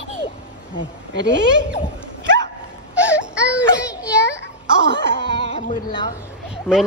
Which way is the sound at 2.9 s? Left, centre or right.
Centre.